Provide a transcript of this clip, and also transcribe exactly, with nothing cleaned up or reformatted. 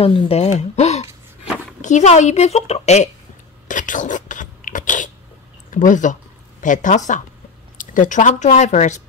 였는데 헉! 기사 입에 쏙 들어. 에. 뭐였어? 뱉었어. The truck drivers.